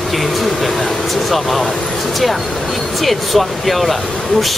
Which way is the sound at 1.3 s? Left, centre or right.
Centre.